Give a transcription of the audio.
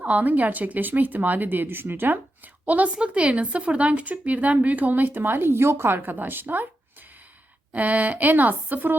A'nın gerçekleşme ihtimali diye düşüneceğim. Olasılık değerinin sıfırdan küçük birden büyük olma ihtimali yok arkadaşlar. En az sıfır.